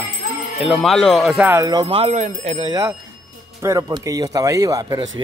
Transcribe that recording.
Es lo malo, o sea, lo malo en realidad, pero porque yo estaba ahí, va, pero si